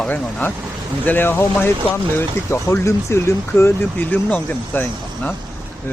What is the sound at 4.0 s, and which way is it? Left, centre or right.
Speech, left.